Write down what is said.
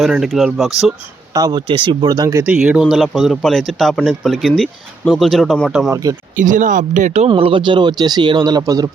22 కిలోల box top వచ్చేసి ఇప్పుడు దానికి అయితే 710 రూపాయలు అయితే టాప్ అనేది పలికింది ములకలచెరువు టమాటా మార్కెట్. ఇది నా అప్డేటు. ములకలచెరువు వచ్చేసి 710 రూపాయలు.